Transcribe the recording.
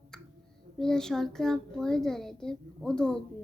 Bir de şarkı yapmayı denedim. O da olmuyor.